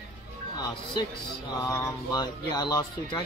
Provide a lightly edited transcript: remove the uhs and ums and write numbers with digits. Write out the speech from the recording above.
6, but yeah, I lost 2 Dragon.